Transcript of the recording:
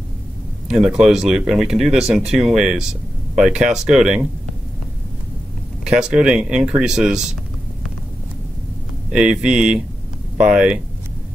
In the closed loop, and we can do this in two ways. By cascoding. Cascoding increases AV by